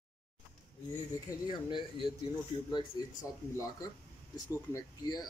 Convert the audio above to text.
ये देखें जी, हमने ये तीनों ट्यूबलाइट्स एक साथ मिलाकर इसको कनेक्ट किया है।